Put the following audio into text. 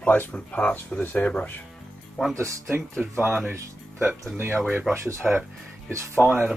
Replacement parts for this airbrush. One distinct advantage that the Neo airbrushes have is fine.